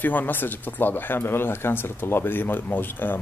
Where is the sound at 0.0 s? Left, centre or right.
Left.